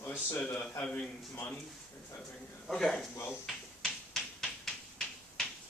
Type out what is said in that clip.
I said having money or having Okay. wealth.